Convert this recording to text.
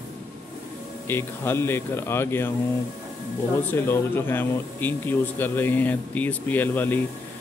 एक हल लेकर आ गया हूँ। बहुत से लोग जो हैं वो इंक यूज़ कर रहे हैं 30 PL वाली।